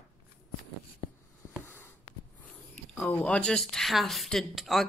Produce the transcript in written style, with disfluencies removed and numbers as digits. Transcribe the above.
Oh, I just have to. I